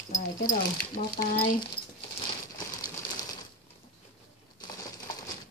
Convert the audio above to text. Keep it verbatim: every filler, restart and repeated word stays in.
Rồi cái đầu bao tay.